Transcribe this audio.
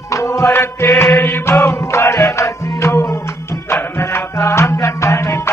और तेरी बहू अड़े बसियो धर्म ना काम।